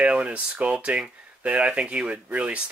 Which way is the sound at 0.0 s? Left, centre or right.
Right.